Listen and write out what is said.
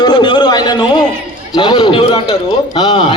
నెహ్రూ ఆయనను నెహ్రూ అంటారు.